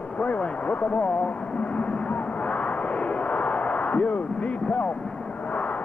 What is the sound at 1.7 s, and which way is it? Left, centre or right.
Vehicle, left.